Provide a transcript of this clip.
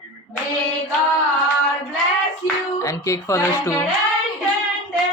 May God bless you. And cake for us too.